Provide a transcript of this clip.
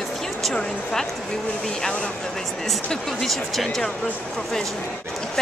The future, in fact, we will be out of the business. We should change our profession.